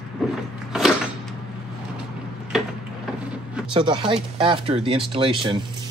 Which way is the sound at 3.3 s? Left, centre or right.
Centre.